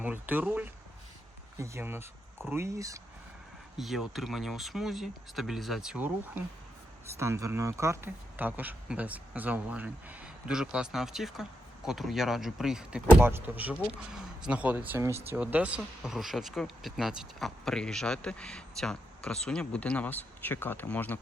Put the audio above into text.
Мультируль, є в нас круїз, є утримання у смузі, стабілізація руху, стан дверної карти також без зауважень. Дуже класна автівка, котру я раджу приїхати побачити вживу. Знаходиться в місті Одеса, Грушевського, 15А. Приїжджайте, ця красуня буде на вас чекати. Можна.